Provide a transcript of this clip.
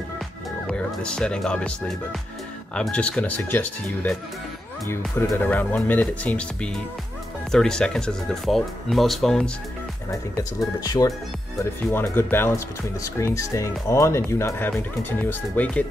You're aware of this setting, obviously, but I'm just going to suggest to you that you put it at around 1 minute. It seems to be 30 seconds as a default in most phones, and I think that's a little bit short. But if you want a good balance between the screen staying on and you not having to continuously wake it,